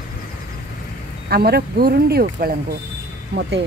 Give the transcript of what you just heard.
ଆମର ଗୁରୁଣ୍ଡି ଉତ୍କଳଙ୍କୁ। ମୋତେ।